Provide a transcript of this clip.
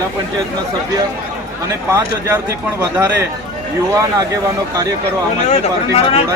પંચાયતના સભ્ય અને 5000થી પણ વધારે યુવાન આગેવાનો, કાર્યકરો આમ આદમી પાર્ટીમાં જોડાયા.